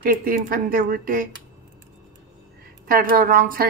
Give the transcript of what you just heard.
फिर 3 फंदे उल्टे, third row wrong side.